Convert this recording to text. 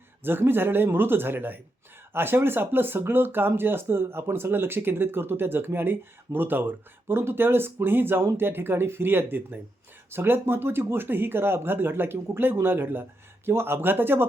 जखमी झालेला आहे, मृत झालेला आहे. अशा वेळेस आपलं सगळं काम जे असतं, आपण सगळं लक्ष केंद्रित करतो त्या जखमी आणि मृतावर, परंतु त्यावेळेस कुणीही जाऊन त्या ठिकाणी फिर्याद देत नाही. सगळ्यात महत्त्वाची गोष्ट ही करा, अपघात घडला किंवा कुठलाही गुन्हा घडला किंवा अपघाताच्या बाबतीत.